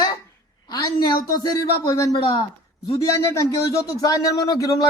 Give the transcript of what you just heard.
আইন নেও তো সেরির বাপ হইবেন বেড়া, যদি আইনের টাঙ্কি ওই যৌতুক চাই আইনের মনে কিরম।